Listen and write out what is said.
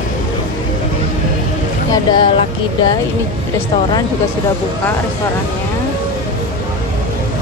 Ini ada Lakida, ini restoran juga sudah buka restorannya.